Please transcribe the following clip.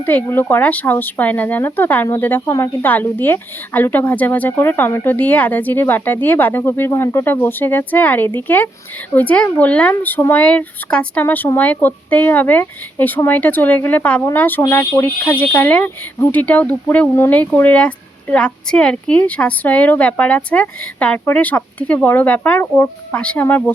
এগুলো করার সাহস পায় না, জানো তো। তার মধ্যে দেখো আমার কিন্তু আলু দিয়ে, আলুটা ভাজা ভাজা করে টমেটো দিয়ে আদা জিরে বাটা দিয়ে বাঁধাকপির ঘন্টটা বসে গেছে। আর এদিকে ওই যে বললাম সময়ের কাজটা আমার সময়ে করতেই হবে, এই সময়টা চলে গেলে পাবো না। সোনার পরীক্ষা যেকালে রুটিটাও দুপুরে উনুনেই করে রাখছি আর কি, সাশ্রয়েরও ব্যাপার আছে। তারপরে সবথেকে বড় ব্যাপার, ওর পাশে আমার।